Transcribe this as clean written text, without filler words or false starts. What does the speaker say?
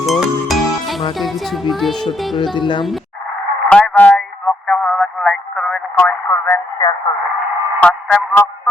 পর মাকে কিছু ভিডিও শুট করে দিলাম। Bye bye. ব্লগটা ভালো লাগলে লাইক করবেন, কমেন্ট করবেন, শেয়ার করবেন। First time blog তো।